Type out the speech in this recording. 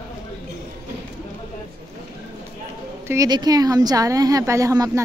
तो ये देखें हम जा रहे हैं, पहले हम अपना।